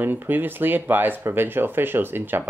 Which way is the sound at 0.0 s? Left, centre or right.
Right.